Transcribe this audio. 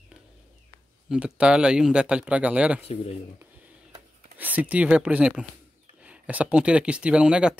Um detalhe aí, um detalhe pra galera. Segura aí. Se tiver, por exemplo, essa ponteira aqui, se tiver um negativo.